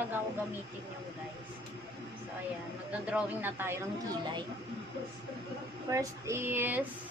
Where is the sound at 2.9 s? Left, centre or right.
Centre.